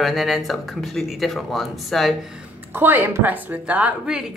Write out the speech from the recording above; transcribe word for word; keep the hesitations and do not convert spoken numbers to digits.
And then ends up a completely different one. So quite impressed with that. Really.